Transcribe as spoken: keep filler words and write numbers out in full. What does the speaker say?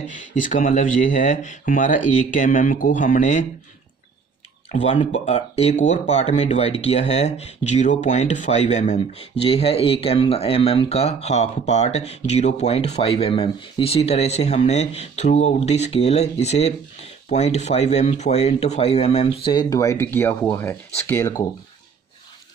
इसका मतलब ये है हमारा एक एम एम को हमने वन एक और पार्ट में डिवाइड किया है zero point five M M. ये है एक M M M का half part zero point five M M. इसी तरह से हमने through out the scale इसे point five M point five M M से डिवाइड किया हुआ है स्केल को।